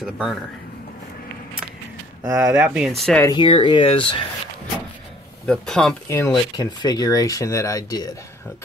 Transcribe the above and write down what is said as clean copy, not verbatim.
To the burner. That being said, here is the pump inlet configuration that I did.